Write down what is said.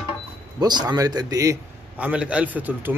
بص عملت قد إيه؟ عملت 1300.